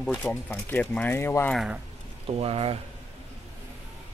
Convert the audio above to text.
ผู้ชมสังเกตไหมว่าตัว